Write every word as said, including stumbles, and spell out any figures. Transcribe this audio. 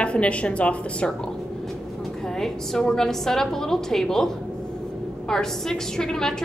Definitions off the circle. Okay, so we're gonna set up a little table. Our six trigonometric